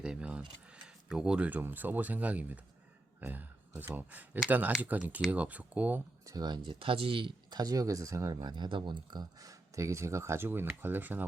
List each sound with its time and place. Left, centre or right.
0.0 s speech: centre
1.5 s speech: right
6.2 s speech: right
8.4 s speech: right